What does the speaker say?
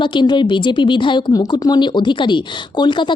কেন্দ্রের বিজেপি বিধায়ক মুকুটমণি অধিকারী কলকাতা।